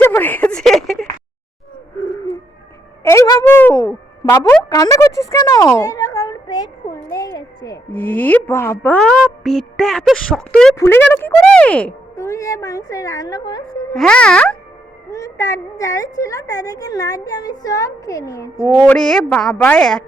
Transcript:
পড়ে গেছে। এই বাবু, বাবু কান্না করছিস কেন? এরকম পেট ফুলে গেছে। এ বাবা, পেটটা এত শক্ত হয়ে ফুলে গেল কি করে? তুমি যে মাংস রান্না করেছিলে, হ্যাঁ, তার যারা ছিল তাদেরকে না দিয়ে আমি সব খেয়ে নিয়েছি। ওরে বাবা।